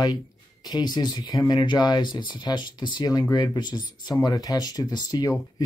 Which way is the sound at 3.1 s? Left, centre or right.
Left.